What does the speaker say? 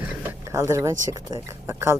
Kaldırıma çıktık. Bak.